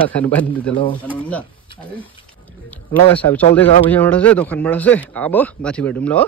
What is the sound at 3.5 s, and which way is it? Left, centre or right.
A man's voice, centre.